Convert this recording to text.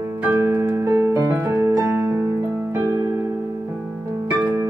(no speech)